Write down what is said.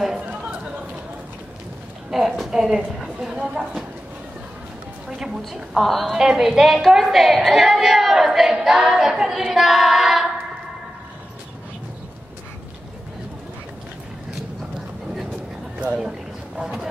네. 이게 뭐지? 아. Everyday 걸스데이. 안녕하세요, 걸스데이입니다. 잘 부탁드립니다.